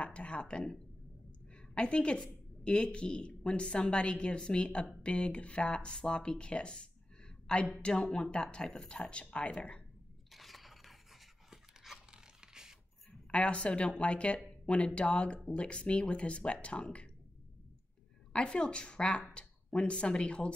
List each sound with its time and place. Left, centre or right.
0.0 s speech: left
1.8 s a woman's voice: centre
7.9 s a woman's voice: centre
10.3 s a sound: centre
13.3 s a woman's voice: left
18.3 s a woman's voice: centre